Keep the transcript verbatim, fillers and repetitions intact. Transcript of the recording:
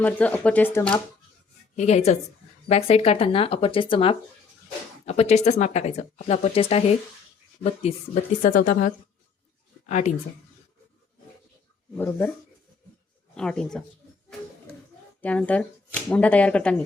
कमरचं upper चेस्टचं माप हे घ्यायचंच. Back side काढताना अप्पर चेस्टचं माप, अप्पर चेस्टचंच माप टाकायचं. आपलं अप्पर चेस्ट आहे बत्तीस, बत्तीसचा चौथा भाग आठ इंच, बरोबर आठ इंच. त्यानंतर मोंढा तयार करताना.